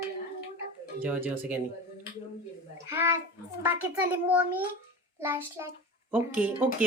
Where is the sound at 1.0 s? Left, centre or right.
Centre.